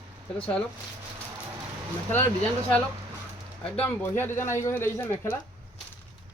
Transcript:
সেইটো চাই লওক, মেখেলাৰ ডিজাইনটো চাই লওক, একদম বঢ়িয়া ডিজাইন আহি গৈছে, দেখিছে মেখেলা।